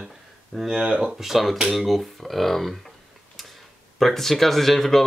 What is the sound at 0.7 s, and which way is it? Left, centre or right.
Speech, centre.